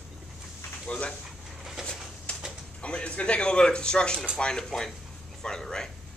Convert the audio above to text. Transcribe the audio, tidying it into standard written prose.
What was that? It's going to take a little bit of construction to find a point in front of it, right?